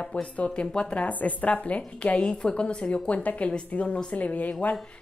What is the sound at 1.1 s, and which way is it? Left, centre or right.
A woman's voice, left.